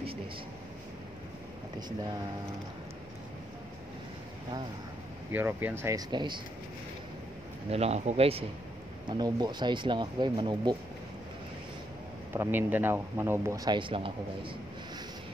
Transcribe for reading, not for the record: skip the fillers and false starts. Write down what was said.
Is this? What is the European size, guys? Ano lang ako, guys, eh. Manobo size lang ako, guys, Manobo. From Mindanao, Manobo size lang ako, guys.